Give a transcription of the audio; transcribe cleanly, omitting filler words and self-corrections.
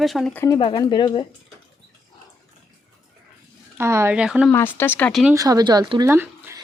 বেশ অনেকখানি বাগান বেরোবে। আর এখনও মাছ টাছ কাটিনি, সবে জল তুললাম।